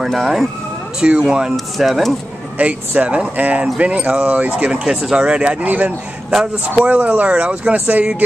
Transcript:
9 217 87. And Vinny, oh, he's giving kisses already. I didn't even, that was a spoiler alert. I was going to say you